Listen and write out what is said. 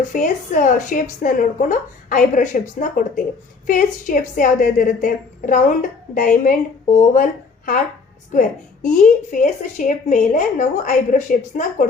Face ಶೇಪ್ಸ್ನ ನೋಡಿಕೊಂಡು eyebrow ಶೇಪ್ಸ್ನ ಕೊಡ್ತೀವಿ. Face shapes ಯಾವ್ದ್ಯಾವ್ದು ಇರುತ್ತೆ? Round, diamond, oval, heart, square. ಈ ಫೇಸ್ ಶೇಪ್ ಮೇಲೆ ನಾವು ಐಬ್ರೋ ಶೇಪ್ಸ್ನ.